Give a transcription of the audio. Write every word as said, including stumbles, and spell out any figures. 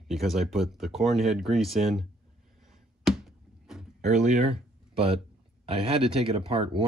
because I put the cornhead grease in earlier, but I had to take it apart one.